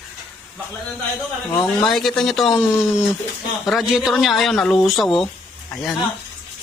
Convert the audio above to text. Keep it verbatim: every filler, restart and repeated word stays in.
Bakla lang tayo doon. Kung makikita nyo tong radiator niya, ayun, nalusaw oh. Ayan oh.